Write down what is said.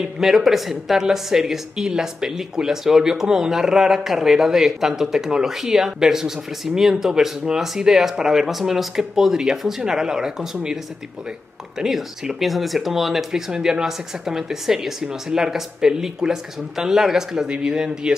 El mero presentar las series y las películas se volvió como una rara carrera de tanto tecnología versus ofrecimiento versus nuevas ideas para ver más o menos qué podría funcionar a la hora de consumir este tipo de contenidos. Si lo piensan de cierto modo, Netflix hoy en día no hace exactamente series, sino hace largas películas que son tan largas que las divide en 10